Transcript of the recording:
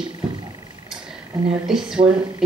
And now this one